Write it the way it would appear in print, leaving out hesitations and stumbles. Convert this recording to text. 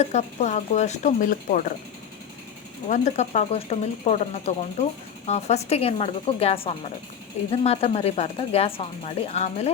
Cup ಆಗುವಷ್ಟು milk powder, 1 cup ಆಗುವಷ್ಟು milk ಪೌಡ್ರನ್ನ ತೊಗೊಂಡು ಫಸ್ಟಿಗೆ ಏನು ಮಾಡಬೇಕು, ಗ್ಯಾಸ್ ಆನ್ ಮಾಡಬೇಕು. ಇದನ್ನು ಮಾತ್ರ ಮರಿಬಾರ್ದು. ಗ್ಯಾಸ್ ಆನ್ ಮಾಡಿ ಆಮೇಲೆ.